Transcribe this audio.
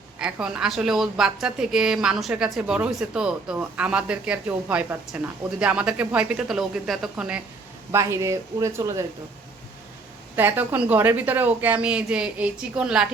এখন আসলে ও বাচ্চা থেকে মানুষের কাছে বড় হয়েছে, তো তো আমাদেরকে আর কি ও ভয় পাচ্ছে না। ও যদি আমাদেরকে ভয় পেত তাহলে ও কিন্তু এতক্ষণে বাহিরে উড়ে চলে যেত। তো এতক্ষণ ঘরের ভিতরে ওকে আমি এই যে এই চিকন লাঠি।